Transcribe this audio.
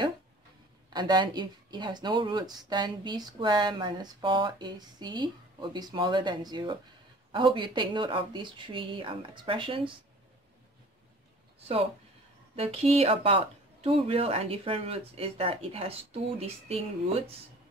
And then if it has no roots, then b square minus 4ac will be smaller than 0. I hope you take note of these three expressions. So the key about two real and different roots is that it has two distinct roots.